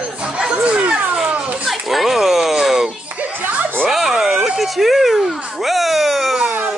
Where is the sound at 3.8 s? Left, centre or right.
Centre.